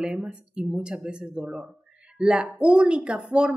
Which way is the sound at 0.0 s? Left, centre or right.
Centre.